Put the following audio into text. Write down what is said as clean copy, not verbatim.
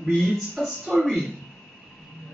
Reads a story.